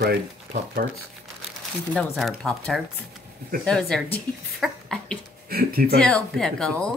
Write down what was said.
Fried Pop-Tarts. Those are Pop-Tarts. Those are deep fried dill pickles.